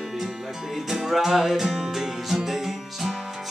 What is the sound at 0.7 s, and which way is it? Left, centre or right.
Music, centre.